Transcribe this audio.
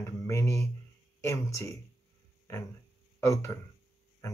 Many empty and open and